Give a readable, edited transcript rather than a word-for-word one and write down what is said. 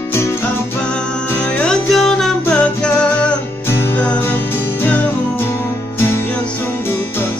Apa yang kau nampakkan dalam duniamu yang sungguh.